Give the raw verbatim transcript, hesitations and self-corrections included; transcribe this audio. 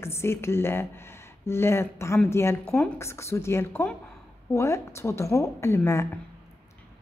الزيت للطعام ديالكم، كسكسو ديالكم، وتوضعوا الماء.